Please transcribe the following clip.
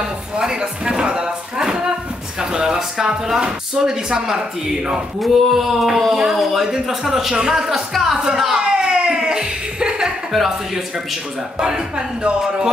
Fuori la scatola dalla scatola. Scatola dalla scatola. Sole di San Martino. Wow, e dentro la scatola c'è un'altra scatola. Sì! Però a sto giro si capisce cos'è. Cuore di Pandoro.